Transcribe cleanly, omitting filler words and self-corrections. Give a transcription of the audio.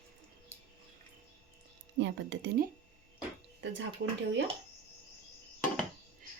या पद्धतीने तर झाकून ठेवूया.